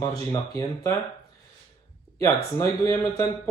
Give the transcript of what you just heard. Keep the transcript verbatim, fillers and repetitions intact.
Bardziej napięte. Jak znajdujemy ten